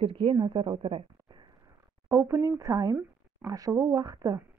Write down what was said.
Жерге назар аударайық. Opening time – ашылу уақыты.